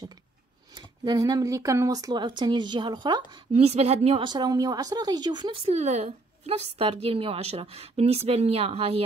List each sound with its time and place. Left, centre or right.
0.7 s speech: centre